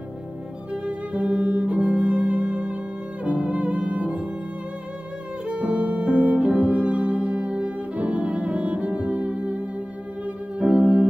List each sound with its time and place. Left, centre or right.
1.2 s music: centre
2.0 s music: right
5.6 s music: right
7.9 s music: right
10.8 s keyboard: centre